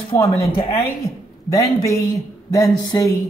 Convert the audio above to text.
Transform it into A, then B, then C.